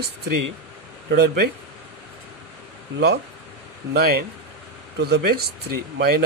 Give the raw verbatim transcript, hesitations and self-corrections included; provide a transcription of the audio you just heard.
Three divided by log nine to the base three minus.